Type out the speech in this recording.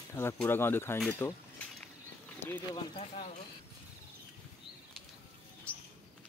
अगर पूरा गांव दिखाएंगे तो।